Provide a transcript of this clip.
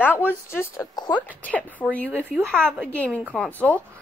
That was just a quick tip for you if you have a gaming console.